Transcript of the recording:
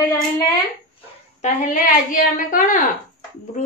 ଜାଣିଲେ? ତାହେଲେ ଆଜି ଆମେ କଣ?